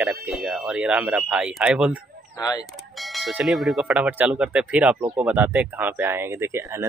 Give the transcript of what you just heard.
Subscribe कीजिएगा। और ये रहा मेरा भाई, हाय बोल। हाय। तो चलिए वीडियो को फटाफट चालू करते हैं, फिर आप लोग को बताते हैं कहाँ पे आएंगे। देखिए।